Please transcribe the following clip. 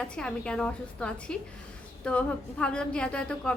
আছি, আমি কেন অসুস্থ আছি। তো ভাবলাম যে এত এত।